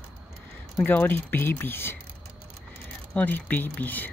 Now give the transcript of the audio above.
We got all these babies. All these babies.